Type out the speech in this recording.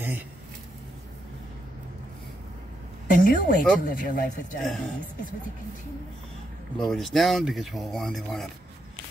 The new way to live your life with diabetes is with a continuous... Lower this down because we'll only want to.